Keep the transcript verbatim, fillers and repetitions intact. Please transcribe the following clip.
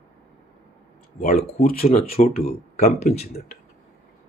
వాళ్ళు కూర్చున్న చోటు కంపించిందట.